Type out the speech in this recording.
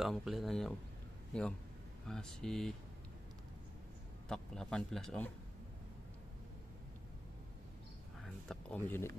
Om kelihatannya Om. Ini Om masih tok 18 Om. Mantap Om unit.